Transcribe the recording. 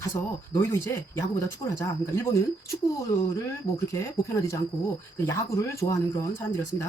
가서 너희도 이제 야구보다 축구를 하자. 그러니까 일본은 축구를 뭐 그렇게 보편화되지 않고 야구를 좋아하는 그런 사람들이었습니다.